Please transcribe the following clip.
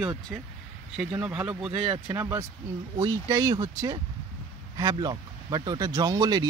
হচ্ছে, সেই জন্য ভালো বোঝা যাচ্ছে না, বাস ওইটাই হচ্ছে হ্যাভলক, বাট ওটা জঙ্গল এরিয়া।